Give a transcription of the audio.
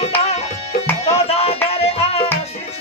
सौदागर।